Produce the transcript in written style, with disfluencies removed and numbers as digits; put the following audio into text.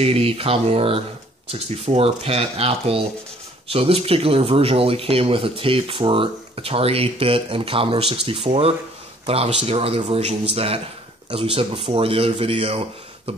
80, Commodore 64, PET, Apple. So this particular version only came with a tape for Atari 8-bit and Commodore 64, but obviously there are other versions that, as we said before in the other video, the